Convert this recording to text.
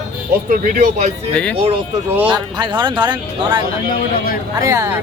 অস্ত্র ভিডিও পাইছি, ওর অস্ত্র সহ। ভাই ধরেন ধরেন ধরেন। আরে।